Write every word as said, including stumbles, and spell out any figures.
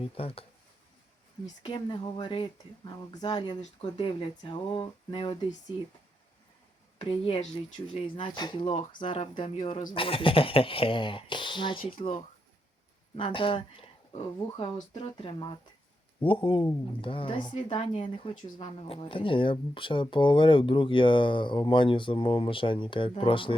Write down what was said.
І так. Ні з ким не говорити. На вокзалі лиш тако дивляться, о, не одесіт. Приїжджий чужий, значить, лох. Зараз будемо його розводити. Значить, лох. Надо е, вуха остро тримати. Уху, да. До свидання, я не хочу з вами говорити. Та ні, я б ще поговорив, вдруг я обманю самого мошенника, як Да. прошлый.